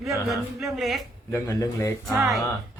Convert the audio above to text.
เรื่องเงินเรื่องเล็ก เรื่องเงินเรื่องเล็ก ใช่ อ่า